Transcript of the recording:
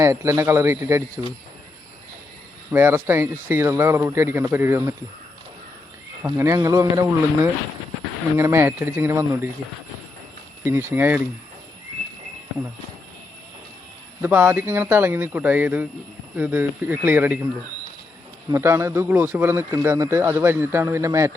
മാറ്റിൽ തന്നെ കളർ ഇട്ടിട്ട് അടിച്ചത്. വേറെ സീലറിന്റെ കളർ കൂട്ടി അടിക്കേണ്ട പരിപാടി വന്നിട്ടില്ല. അങ്ങനെ ഞങ്ങളും അങ്ങനെ ഉള്ളിൽ നിന്ന് ഇങ്ങനെ മാറ്റടിച്ച് ഇങ്ങനെ വന്നുകൊണ്ടിരിക്കുക. ഫിനിഷിങ് ആയി തുടങ്ങി. ഇതിപ്പോൾ ആദ്യമൊക്കെ ഇങ്ങനെ തിളങ്ങി നിൽക്കൂട്ടോ ഏത് ഇത് ക്ലിയർ അടിക്കുമ്പോൾ. എന്നിട്ടാണ് ഇത് ഗ്ലോസ് പോലെ നിൽക്കുന്നുണ്ട്. എന്നിട്ട് അത് വലിഞ്ഞിട്ടാണ് പിന്നെ മാറ്റ്.